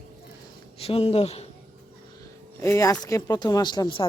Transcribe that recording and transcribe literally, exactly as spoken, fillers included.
সুন্দর। এই আজকে প্রথম আসলাম।